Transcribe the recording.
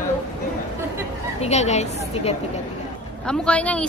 Tiga guys, tiga, tiga, tiga. Kamu kayaknya.